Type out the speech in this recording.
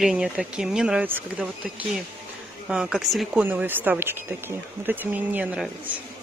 Такие. Мне нравятся, когда вот такие, как силиконовые вставочки такие. Вот эти мне не нравятся.